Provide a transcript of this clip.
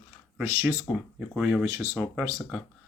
Розчіску, якою я вичісував персика.